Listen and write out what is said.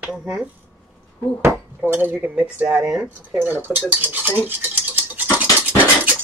Ooh. Go ahead, you can mix that in. Okay, we're going to put this in the sink.